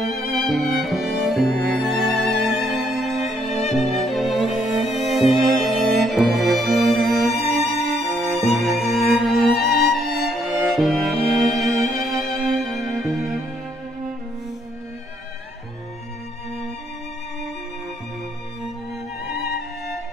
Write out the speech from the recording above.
(no speech)